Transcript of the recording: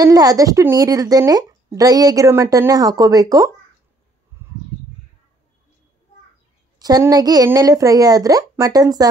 ಆದಷ್ಟು ನೀರಿಲ್ದೇ ಡ್ರೈ ಆಗಿರೋ ಮಟನ್ನೇ ಹಾಕೋಬೇಕು. ಚೆನ್ನಾಗಿ ಎಣ್ಣೆಲೆ ಫ್ರೈ ಆದರೆ ಮಟನ್.